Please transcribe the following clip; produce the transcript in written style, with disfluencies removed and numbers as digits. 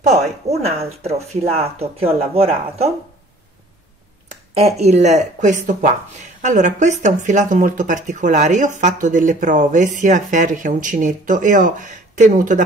Poi un altro filato che ho lavorato è questo qua. Allora, questo è un filato molto particolare. Io ho fatto delle prove sia a ferri che a uncinetto e ho tenuto da